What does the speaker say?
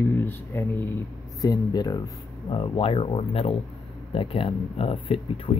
Use any thin bit of wire or metal that can fit between.